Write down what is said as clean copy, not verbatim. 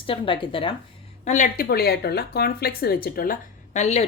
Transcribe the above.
ഉണ്ടാക്കി തരാം. നല്ല അടിപൊളിയായിട്ടുള്ള കോൺഫ്ലെക്സ് വെച്ചിട്ടുള്ള നല്ലൊരു.